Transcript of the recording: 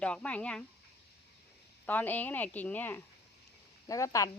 ดอกมั่งยัง ตอนเองเนี่ยกิ่งเนี่ย แล้วก็ตัด